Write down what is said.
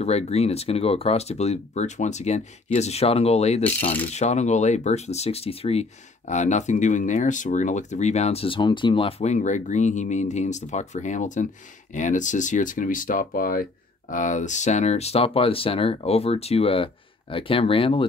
Red Green. It's going to go across to, I believe, Birch once again. He has a shot on goal A this time. The shot on goal A, Birch with 63. Nothing doing there. So we're going to look at the rebounds. His home team left wing, Red Green. He maintains the puck for Hamilton. And it says here it's going to be stopped by the center. Stopped by the center over to Cam Randall.